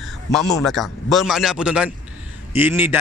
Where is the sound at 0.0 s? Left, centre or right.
Centre.